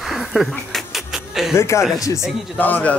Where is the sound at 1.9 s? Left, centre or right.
Left.